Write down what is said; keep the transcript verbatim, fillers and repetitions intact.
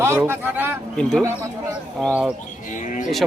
তারপরেও কিন্তু আহ, এইসব।